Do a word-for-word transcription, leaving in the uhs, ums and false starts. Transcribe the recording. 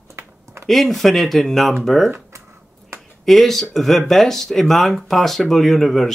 infinite in number, is the best among possible universes.